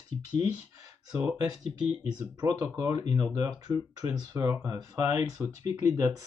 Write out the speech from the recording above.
FTP. So FTP is a protocol in order to transfer files. So typically that's